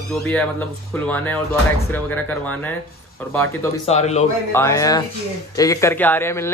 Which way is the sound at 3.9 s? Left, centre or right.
Left.